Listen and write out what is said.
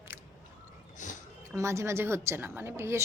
মাঝে মাঝে হচ্ছে না, মানে বিয়ের।